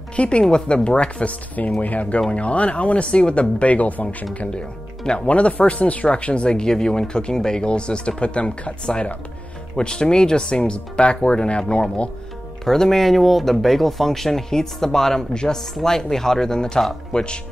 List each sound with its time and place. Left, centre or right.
0.1 s a woman's voice: left
0.4 s speech: left
1.8 s speech: left
3.6 s speech: left
5.0 s speech: left
6.0 s speech: left
7.6 s speech: left
9.8 s speech: left
12.6 s speech: centre; by 17.4 s left